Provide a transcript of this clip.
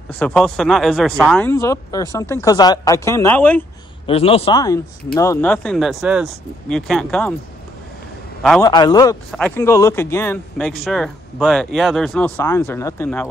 It's supposed to not. Is there signs up or something? Because I came that way. There's no signs. No, nothing that says you can't come. I looked. I can go look again, make sure. But yeah, there's no signs or nothing that way.